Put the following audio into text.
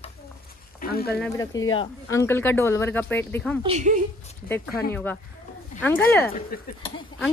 Uncle ने भी रख लिया। अंकल का ढोलवर का पेट दिखाऊं, देखा नहीं होगा। अंकल।